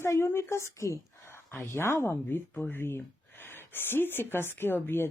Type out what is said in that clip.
Знайомі казки? А я вам відповім. Всі ці казки об'єднані.